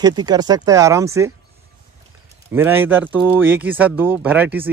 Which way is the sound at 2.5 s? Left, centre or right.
Centre.